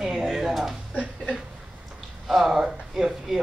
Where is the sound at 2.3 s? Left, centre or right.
Centre.